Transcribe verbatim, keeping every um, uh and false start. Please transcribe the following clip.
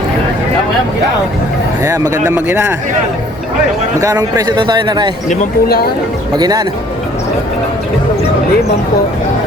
Ayan, magandang mag-ina. Magkano ang presyo ito tayo na rin? Limang pula. Mag-ina na. Limang po.